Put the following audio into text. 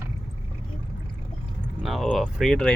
ನಾವು free drive.